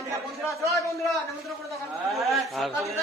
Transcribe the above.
আর।